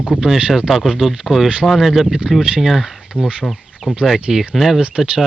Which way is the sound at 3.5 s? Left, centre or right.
Centre.